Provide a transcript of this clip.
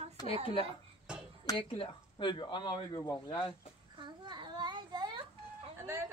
اکلا اکلا بیا اما بیا بابا.